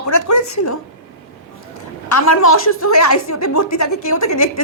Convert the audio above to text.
অপরাধ করেছিল? আমার মা অসুস্থ হয়ে আইসিইউতে ভর্তি, তাকে কেউ তাকে দেখতে